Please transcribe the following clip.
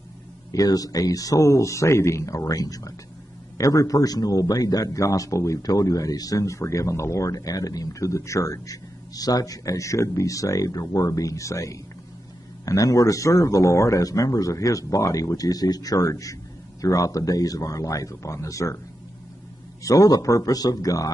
is a soul-saving arrangement. Every person who obeyed that gospel, we've told you, had his sins forgiven. The Lord added him to the church, such as should be saved or were being saved. And then we're to serve the Lord as members of his body, which is his church, throughout the days of our life upon this earth. So the purpose of God